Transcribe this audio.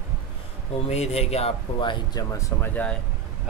उम्मीद है कि आपको वाहिद जमा समझ आए।